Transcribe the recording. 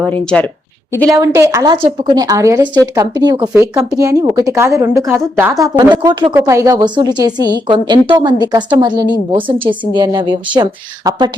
వ్యవహరించారు. ఇదిలా ఉంటే అలా చెప్పుకునే ఆ real estate company ఒక ఫేక్ కంపెనీ అని ఒకటి కాదు రెండు కాదు దాదాపు 100 కోట్లకు పైగా వసూలు చేసి ఎంతో మంది కస్టమర్లని మోసం చేసింది అన్న విషయం అప్పట్లో.